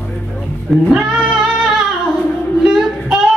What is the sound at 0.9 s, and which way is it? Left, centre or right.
Singing, centre.